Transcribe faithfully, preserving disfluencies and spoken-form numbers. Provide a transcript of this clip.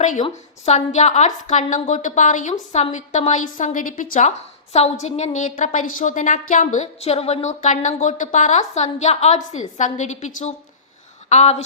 യും സന്ധ്യ ആർട്സ് കണ്ണങ്കോട്ടുപാറയും സംയുക്തമായി സംഘടിപ്പിച്ച സൗജന്യ നേത്ര പരിശോധനാ ക്യാമ്പ് ചെറുവണ്ണൂർ കണ്ണങ്കോട്ടുപാറ സന്ധ്യ ആർട്സിൽ സംഘടിപ്പിച്ചു. ആവശ്യ.